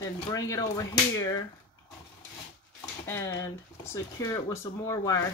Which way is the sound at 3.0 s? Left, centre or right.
Centre.